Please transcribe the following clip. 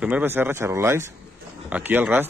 Primer becerra Charolais, aquí al rastro.